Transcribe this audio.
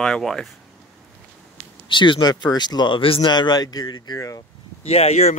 My wife. She was my first love. Isn't that right, Gertie girl? Yeah, you're